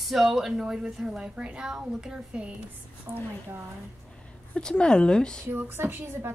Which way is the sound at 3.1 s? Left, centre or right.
Right.